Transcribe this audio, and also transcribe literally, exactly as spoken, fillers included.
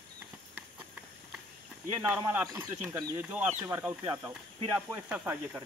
ये नॉर्मल आप स्ट्रेचिंग कर लीजिए जो आपसे वर्कआउट पे आता हो। फिर आपको एक्सरसाइज करनी।